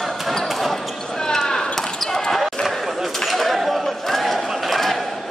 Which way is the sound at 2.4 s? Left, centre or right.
Centre.